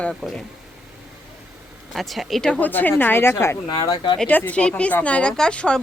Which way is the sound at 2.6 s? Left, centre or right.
Left.